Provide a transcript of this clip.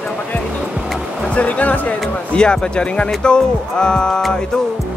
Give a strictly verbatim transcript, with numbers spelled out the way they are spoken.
Yang pakai itu baja ringan Mas ya itu Mas? Iya, baja ringan itu uh, itu.